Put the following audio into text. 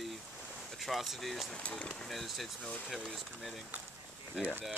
The atrocities that the United States military is committing. And